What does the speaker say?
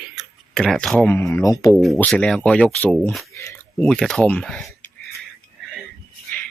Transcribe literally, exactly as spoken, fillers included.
กระท่อมหลวงปู่เสร็จแล้วก็ยกสูง อุ้ยกระท่อม